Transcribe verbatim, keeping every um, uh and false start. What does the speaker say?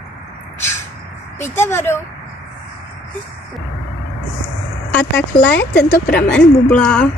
Pijte vodu. A takhle tento pramen bublá.